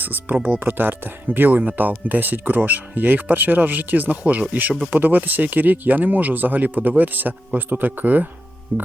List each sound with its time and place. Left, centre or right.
0.0 s speech: right